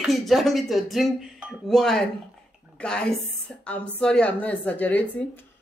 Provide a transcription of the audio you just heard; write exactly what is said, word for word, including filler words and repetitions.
He joined me to drink wine. Guys, I'm sorry, I'm not exaggerating.